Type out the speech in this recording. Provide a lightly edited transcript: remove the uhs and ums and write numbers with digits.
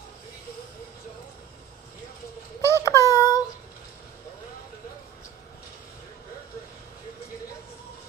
Peekaboo.